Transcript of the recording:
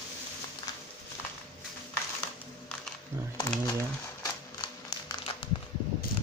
Nah, ini dia.